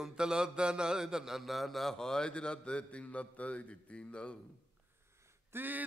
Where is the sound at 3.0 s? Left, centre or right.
Left.